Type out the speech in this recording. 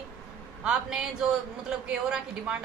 आपने जो मतलब के औरां की डिमांड।